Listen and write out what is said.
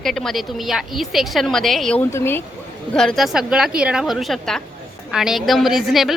मार्केटमध्ये तुम्ही या ई सेक्शनमध्ये येऊन तुम्ही घरचा सगळा किराणा भरू शकता आणि एकदम रिझनेबल.